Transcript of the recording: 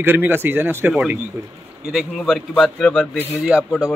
गर्मी का सीजन है उसके अकॉर्डिंग। ये देखेंगे वर्क की बात करें, वर्क देख लीजिए आपको डबल।